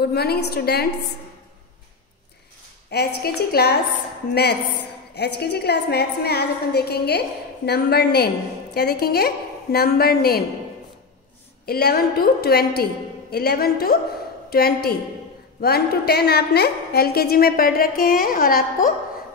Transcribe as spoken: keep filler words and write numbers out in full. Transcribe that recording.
Good morning students. H K G class maths, H K G class maths में आज अपन देखेंगे number name. क्या देखेंगे? Number name. Eleven to twenty, eleven to twenty, one to ten आपने L के जी में पढ़ रखे हैं और आपको।